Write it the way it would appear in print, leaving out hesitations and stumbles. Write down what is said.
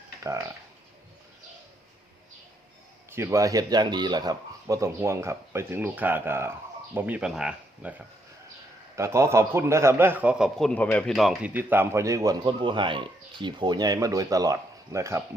ก็คิดว่าเฮ็ดอย่างดีแหละครับบ่ต้องห่วงครับ ไปถึงลูกค้าก็บ่มีปัญหานะครับ ก็ขอขอบคุณนะครับนะขอขอบคุณพ่อแม่พี่น้องที่ติดตามพ่อใหญ่อ้วนคนผู้ให้ขี้โพใหญ่มาโดยตลอดนะครับ